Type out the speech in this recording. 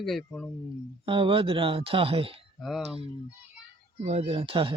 ગઈ પણ આ વાદરા થાહે. હા, આમ. વાદરા થાહે.